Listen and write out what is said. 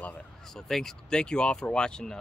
Love it. So thank you all for watching.